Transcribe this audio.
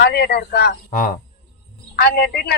காலி இடம் இருக்கா? ஆ. அந்த எடுத்துட்டு.